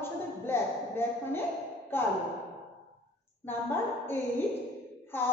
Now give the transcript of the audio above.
সাথে black, black মানে কালো। Number 8।